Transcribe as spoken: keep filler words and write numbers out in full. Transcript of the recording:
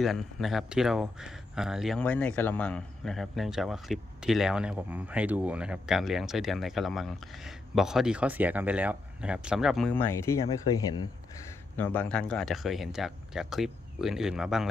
ดือนนะครับที่เรา เลี้ยงไว้ในกระมังนะครับ เนื่องจากว่าคลิปที่แล้วเนี่ยผมให้ดูนะครับการเลี้ยงไส้เดือนในกระมัง บอกข้อดีข้อเสียกันไปแล้วนะครับสำหรับมือใหม่ที่ยังไม่เคยเห็น บางท่านก็อาจจะเคยเห็นจากจากคลิปอื่นๆมาบ้าง